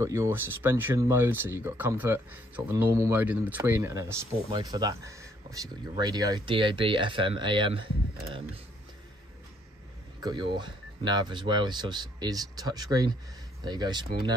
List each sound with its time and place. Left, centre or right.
0.0 s speech: centre
10.2 s speech: centre